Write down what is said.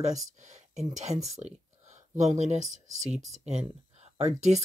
Us intensely. Loneliness seeps in. Our